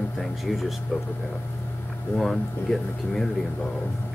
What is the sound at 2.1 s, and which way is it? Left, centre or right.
Speech, centre.